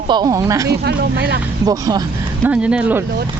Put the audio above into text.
เฝ้าห้องน้ มีพัดลมไหมล่ะ ำบ่นอนอยู่ในรถ รถ